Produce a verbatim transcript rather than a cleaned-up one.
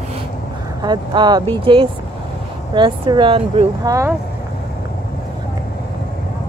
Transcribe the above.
At uh, B J's Restaurant Brew House.